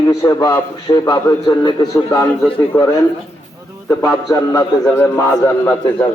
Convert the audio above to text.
গেছে বাপ, সেই বাপের জন্য কিছু দান যদি করেন তো বাপ জান্নাতে যাবে, মা জান্নাতে যাবে।